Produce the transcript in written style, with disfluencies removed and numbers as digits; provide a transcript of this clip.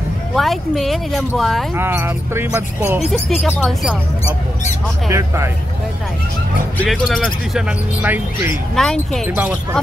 White male, ilang buwan? 3 months po. This is pick up also. Opo. Okay. Bear type. Bear type. Bigay ko na lang din siya ng 9K. 9K. May bawas pa.